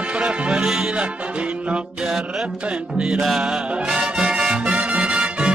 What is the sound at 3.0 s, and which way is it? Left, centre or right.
Music, centre.